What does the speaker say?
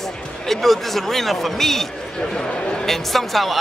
They built this arena for me. And sometimes